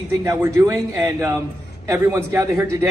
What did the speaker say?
Thing that we're doing, and everyone's gathered here today.